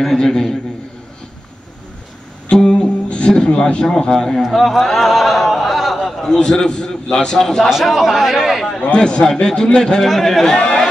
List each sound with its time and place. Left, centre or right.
0.0 s a man's voice: centre
2.5 s music: left
4.1 s a man's voice: centre
4.4 s a sound: centre
6.6 s a man's voice: centre
7.8 s speech: centre
8.8 s a man's voice: left
10.0 s speech: centre